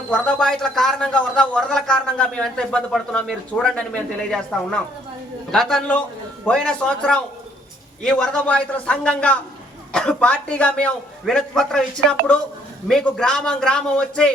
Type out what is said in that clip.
వరద బాధితుల కారణంగా వరదల కారణంగా మేము ఎంత ఇబ్బంది పడుతున్నాం మీరు చూడండి అని మేము తెలియజేస్తా ఉన్నాం. గతంలో పోయిన సంవత్సరం ఈ వరద బాధితుల సంఘంగా పార్టీగా మేము వినతి పత్రం ఇచ్చినప్పుడు మీకు గ్రామం గ్రామం వచ్చి.